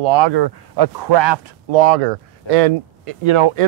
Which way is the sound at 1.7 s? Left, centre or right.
Right.